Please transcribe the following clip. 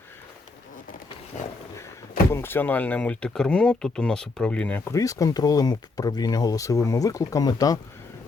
Функціональне мультикермо. Тут у нас управління круїз-контролем, управління голосовими викликами та